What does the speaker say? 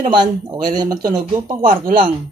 Naman, okay rin naman tunog, yung pang kwarto lang.